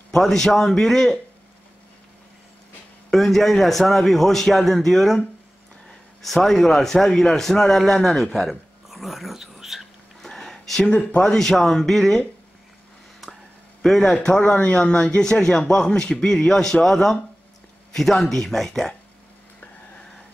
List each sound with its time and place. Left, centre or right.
0.1 s a man's voice: centre
3.1 s a man's voice: centre
6.2 s a man's voice: centre
10.2 s a sound: centre
10.9 s speech: left
11.2 s a man's voice: centre
13.8 s a man's voice: centre
14.1 s a man's voice: centre